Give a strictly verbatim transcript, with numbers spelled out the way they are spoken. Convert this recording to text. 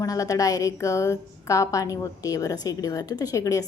म्हणाला तर डायरेक्ट का पाणी ओतते बरं शेगडीवरती, तर शेगडी.